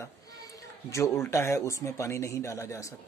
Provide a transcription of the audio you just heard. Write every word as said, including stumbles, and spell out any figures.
जो उल्टा है उसमें पानी नहीं डाला जा सकता।